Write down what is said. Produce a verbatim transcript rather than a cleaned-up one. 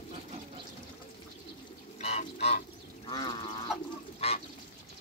(no speech)